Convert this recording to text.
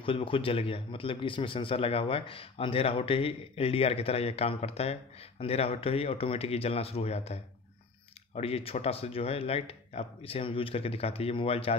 खुद ब खुद जल गया, मतलब कि इसमें सेंसर लगा हुआ है। अंधेरा होते ही LDR की तरह ये काम करता है, अंधेरा होते ही ऑटोमेटिक जलना शुरू हो जाता है। और ये छोटा सा जो है लाइट, आप इसे हम यूज करके दिखाते हैं। ये मोबाइल चार्ज।